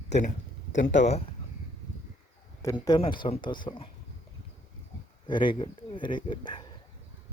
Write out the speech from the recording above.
తిను, తింటావా? తింటే నాకు సంతోషం. Very good, very good.